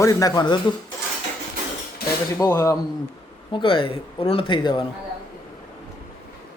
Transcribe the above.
જ નાખવાનું હતું. પછી બહુ આમ શું કહેવાય, ઓલું ન થઈ જવાનું.